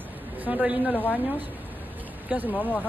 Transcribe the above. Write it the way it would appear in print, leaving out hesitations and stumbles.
Son re lindos los baños. ¿Qué hacemos? Vamos a bajar.